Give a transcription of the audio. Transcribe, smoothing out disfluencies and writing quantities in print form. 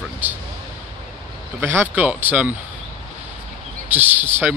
But they have got just so